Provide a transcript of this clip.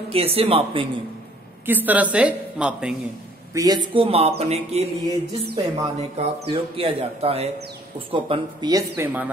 कैसे मापेंगे, किस तरह से मापेंगे? पीएच को मापने के लिए जिस पैमाने का उपयोग किया जाता है उसको अपन पीएच पैमाना।